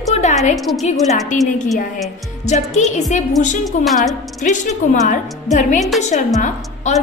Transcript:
को direct cookie Gulati ने किया है, जबकि इसे भूषण कुमार, कृष्ण कुमार, धर्मेंद्र शर्मा और